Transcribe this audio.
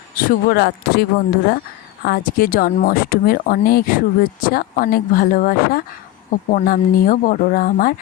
শুভরাত্রি বন্ধুরা, আজকে জন্মাষ্টমীর অনেক শুভেচ্ছা, অনেক ভালোবাসা ও প্রণাম নিও বড়রা আমার।